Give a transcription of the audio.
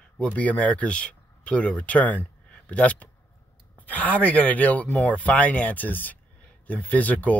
will be America's Pluto return. But that's probably going to deal with more finances than physical.